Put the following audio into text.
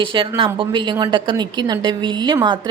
ചേട്ടൻ അമ്പും വില്ലും കൊണ്ടൊക്കെ നിൽക്കുന്നുണ്ട്. വില്ല് മാത്രം.